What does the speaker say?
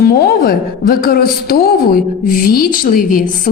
Мови використовуй ввічливі.